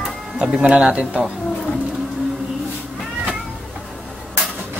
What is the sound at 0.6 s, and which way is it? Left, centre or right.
Speech, right.